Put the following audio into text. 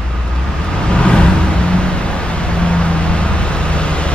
(no speech)